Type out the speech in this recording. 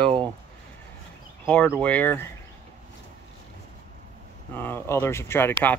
Hardware. Others have tried to copy.